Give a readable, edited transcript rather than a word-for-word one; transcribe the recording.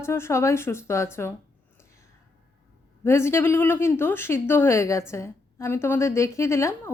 সবাই সুস্থ আছো। ভেজিটেবলগুলো কিন্তু সিদ্ধ হয়ে গেছে, আমি তোমাদের দেখিয়ে দিলাম।